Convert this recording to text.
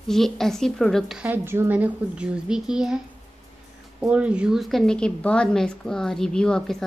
ये ऐसी प्रोडक्ट है जो मैंने खुद यूज़ भी की है और यूज़ करने के बाद मैं इसका रिव्यू आपके साथ।